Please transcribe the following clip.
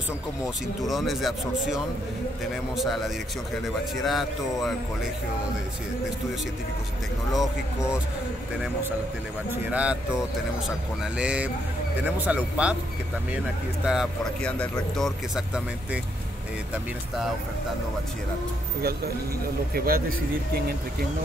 Son como cinturones de absorción. Tenemos a la Dirección General de Bachillerato, al Colegio de Estudios Científicos y Tecnológicos, tenemos al Telebachillerato, tenemos al CONALEP, tenemos a la UPAV, que también aquí está, por aquí anda el rector, que exactamente también está ofertando bachillerato. Oiga, lo que va a decidir quién entra y quién no.